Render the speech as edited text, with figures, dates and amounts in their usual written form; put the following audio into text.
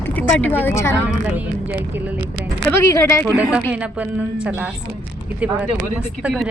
किती पाठीमागं छान. आनंदाने एन्जॉय केलं लेकरांनी. हे बघ ही घड्याळ किती थोडं का होईना, पण चला असो. इथे बघा किती मस्त.